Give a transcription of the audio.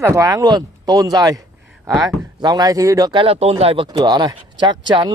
Là thoáng luôn, tôn dày. Đấy, dòng này thì được cái là tôn dày và cửa này chắc chắn.